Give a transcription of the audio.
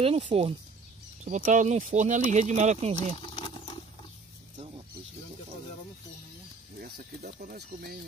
No forno. Se botar ela no forno, é ligeira demais ela cozinha. Então, por isso que eu tô falando. Ela no forno, né? Essa aqui dá pra nós comer.